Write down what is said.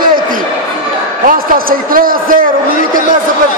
Asta sei 3-0, un minuto e mezzo per